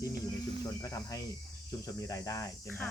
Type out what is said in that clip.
ที่มีอยู่ในชุมชนก็ทำให้ชุมชนมีรายได้ใช่ไหมฮะ